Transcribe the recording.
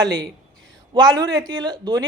आले. वालूर येथील दोन्ही.